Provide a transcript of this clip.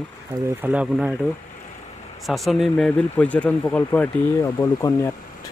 আৰু এইফালে আপোনাৰ এইটো চাচনি মেৰবিল পৰ্যটন প্ৰকল্পৰ এটি অৱলোকন ইয়াত।